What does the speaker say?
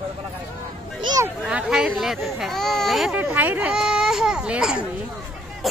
ठहर ले तो ठहर ले तो ठहर ले तो।